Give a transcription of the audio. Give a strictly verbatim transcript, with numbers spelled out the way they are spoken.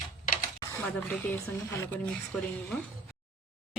বাদামটাকে এর সঙ্গে ভালো করে মিক্স করে নিব।